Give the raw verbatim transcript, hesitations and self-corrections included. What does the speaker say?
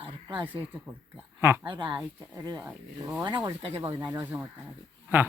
അര ഗ്ലാസ് വെച്ച് കൊടുക്കുക. ആ. ഒരാഴ്ച ഒരു തോനെ കൊടുക്കുക, പതിനാല് ദിവസം കൊടുത്താൽ മതി. ആ.